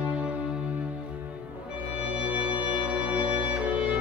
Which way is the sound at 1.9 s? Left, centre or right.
Right.